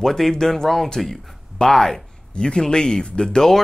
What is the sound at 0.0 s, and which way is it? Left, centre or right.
Speech, centre.